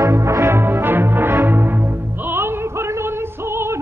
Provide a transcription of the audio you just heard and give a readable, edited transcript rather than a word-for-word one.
Ancor non sono.